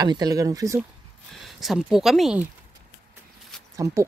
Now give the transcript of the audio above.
Kami talaga ng friends, oh. 10 kami. 10.